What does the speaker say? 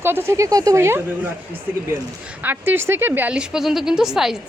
কত থেকে কত ভাইয়া? এগুলো 38 থেকে 42। 38 থেকে 42 পর্যন্ত কিন্তু সাইজ।